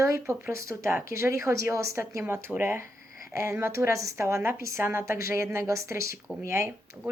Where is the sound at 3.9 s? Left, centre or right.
Right.